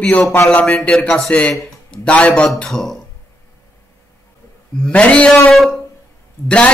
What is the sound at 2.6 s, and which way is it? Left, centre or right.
Speech, centre.